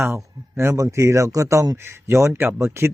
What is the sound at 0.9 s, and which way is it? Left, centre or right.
Speech, right.